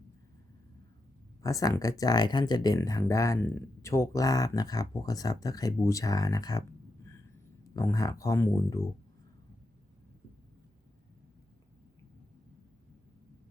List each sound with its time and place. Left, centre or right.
1.4 s speech: centre
7.7 s speech: centre